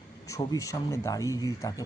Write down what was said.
ছবির সামনে দাঁড়িয়ে যদি তাকে।